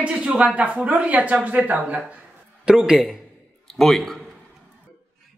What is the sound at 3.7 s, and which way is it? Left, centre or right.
Speech, centre.